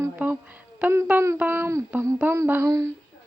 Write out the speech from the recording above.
Бам бам бам бам бам бам.